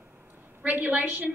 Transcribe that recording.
Regulation.